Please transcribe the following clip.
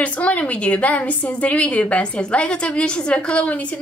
Umarım videoyu beğenmişsinizdir. Videoyu beğenseniz like atabilirsiniz ve kanalıma.